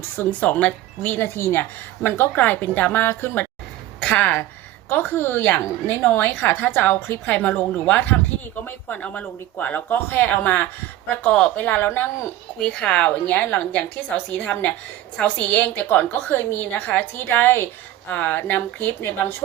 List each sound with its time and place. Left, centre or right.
0.2 s a woman's voice: left
1.4 s a woman's voice: left
2.0 s a woman's voice: left
12.5 s a woman's voice: centre; by 19.4 s left